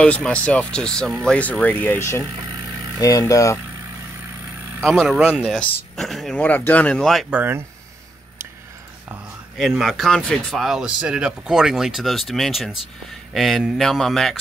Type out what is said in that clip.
Expose myself to some laser radiation, and I'm going to run this. And what I've done in Lightburn in my config file is set it up accordingly to those dimensions, and now my max